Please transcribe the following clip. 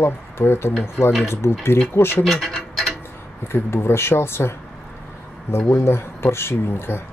Поэтому фланец был перекошенный и как бы вращался довольно паршивенько.